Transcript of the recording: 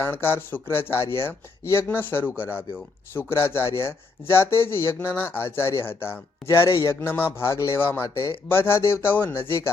જાણકાર શુક્રાચાર્ય યજ્ઞ શરૂ કરાવ્યો. શુક્રાચાર્ય જાતે જ યજ્ઞના આચાર્ય હતા. જ્યારે યજ્ઞમાં ભાગ લેવા માટે બધા દેવતાઓ નજીક